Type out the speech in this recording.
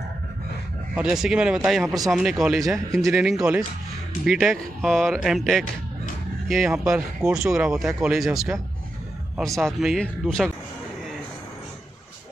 और जैसे कि मैंने बताया यहाँ पर सामने कॉलेज है, engineering college, BTech और एमटेक, ये यहाँ पर कोर्स वगैरह होता है, कॉलेज है उसका। और साथ में ये दूसरा।